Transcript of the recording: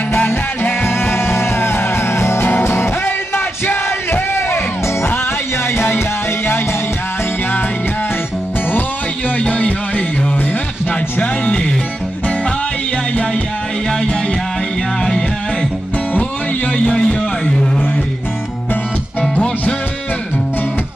Ля-ля-ля. Эй, начальник! Ай-яй-яй-яй-яй-яй-яй-яй. Ой-ой-ой-ой-ой, эх, начальник! Ай-яй-яй-яй-яй-яй-яй-яй. Ой-ой-ой-ой-ой. Боже!